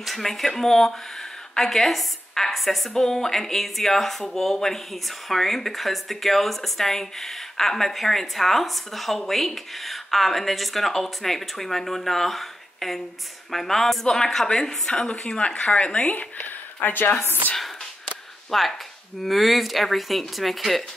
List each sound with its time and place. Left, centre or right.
0.0 s a woman's voice: centre; by 17.1 s left
18.5 s speech: centre